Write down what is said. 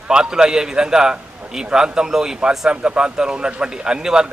పాత్రలు అయ్యే విధంగా ఈ ప్రాంతంలో, ఈ పారిశ్రామిక ప్రాంతంలో ఉన్నటువంటి అన్ని వర్గాల.